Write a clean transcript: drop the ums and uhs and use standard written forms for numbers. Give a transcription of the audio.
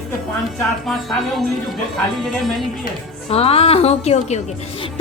पाँच, चार पाँच खा गए होंगे, जो खाली जगह मैंने की है। हाँ, okay okay okay.